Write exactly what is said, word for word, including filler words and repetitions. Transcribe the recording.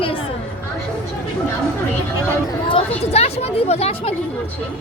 যাওয়ার সময় দিব, যাওয়ার সময় দিব।